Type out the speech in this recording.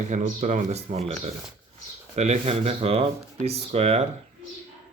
এখানে উত্তর আমাদের স্মল লেটারে। তাহলে এখানে দেখো, পি স্কোয়ার।